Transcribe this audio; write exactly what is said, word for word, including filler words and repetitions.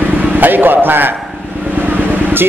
ហើយគាត់ថាជា